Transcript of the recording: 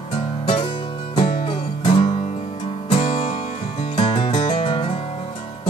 (no speech)